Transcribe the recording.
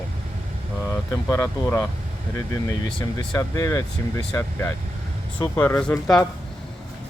Температура рідини 89, 75. Супер результат.